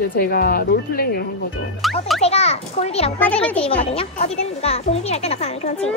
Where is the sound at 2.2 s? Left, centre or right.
Left.